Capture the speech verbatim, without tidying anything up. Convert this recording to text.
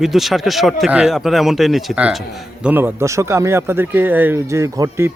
বিদ্যুৎ circuit short থেকে আপনারা এমনটাই নিশ্চিত করছেন। ধন্যবাদ। দর্শক, আমি আপনাদেরকে এই যে ঘরটি।